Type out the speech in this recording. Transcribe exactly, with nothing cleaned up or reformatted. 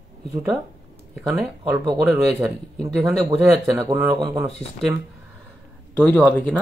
কিছুটা এখানে অল্প করে রয়েছে আর কি, কিন্তু এখান থেকে বোঝা যাচ্ছে না কোনো রকম কোনো সিস্টেম তৈরি হবে কি না।